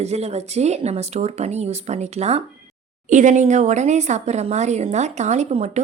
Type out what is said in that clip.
ஃப்ரிட்ஜில் வச்சு நம்ம ஸ்டோர் பண்ணி யூஸ் பண்ணிக்கலாம். இதை நீங்கள் உடனே சாப்பிட்ற மாதிரி இருந்தால் தாளிப்பு மட்டும்.